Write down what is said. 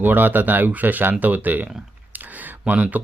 गोडवतात आणि आयुष्य शांत होते. म्हणून.